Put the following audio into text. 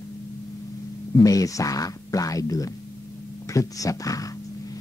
เมษาปลายเดือน พฤษภา